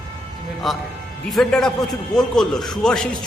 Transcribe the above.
ডিফেন্ডাররা প্রচুর গোল করলো। শুভাশিস।